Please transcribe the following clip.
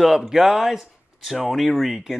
Up, guys? Tony Rican.